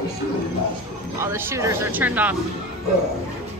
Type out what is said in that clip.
All the shooters are turned off.